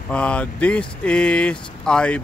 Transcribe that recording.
This is I.